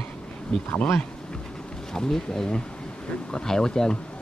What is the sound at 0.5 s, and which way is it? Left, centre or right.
Speech, centre.